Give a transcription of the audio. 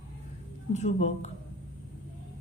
ধ্রুবক।